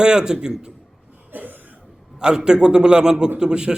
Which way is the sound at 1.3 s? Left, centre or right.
Right.